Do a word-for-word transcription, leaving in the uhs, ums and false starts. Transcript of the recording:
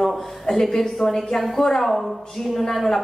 le persone che ancora oggi non hanno la